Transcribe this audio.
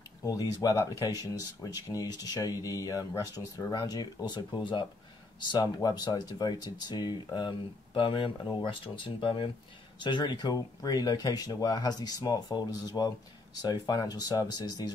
All these web applications which you can use to show you the restaurants that are around you. It also pulls up some websites devoted to Birmingham and all restaurants in Birmingham. So it's really cool, really location aware. Has these smart folders as well. So financial services, these